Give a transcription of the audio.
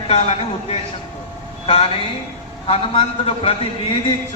పెట్టాలని ఉద్దేశంతో. కానీ హనుమంతుడు ప్రతి వీధి.